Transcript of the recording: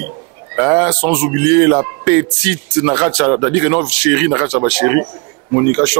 Hein, sans oublier la petite Nakacha, c'est-à-dire que non, chérie Nakacha, ba chérie, Monica.